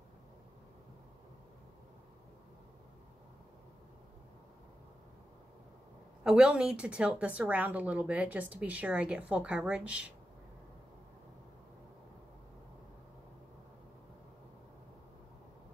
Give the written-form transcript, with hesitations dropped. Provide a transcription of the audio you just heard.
I will need to tilt this around a little bit just to be sure I get full coverage.